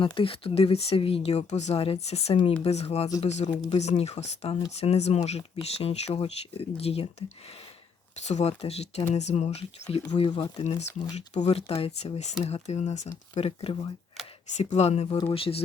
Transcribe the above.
На тих, хто дивиться відео, позаряться самі без глаз, без рук, без ніг остануться, не зможуть більше нічого діяти. Псувати життя не зможуть, воювати не зможуть. Повертається весь негатив назад, перекриваю. Всі плани ворожі.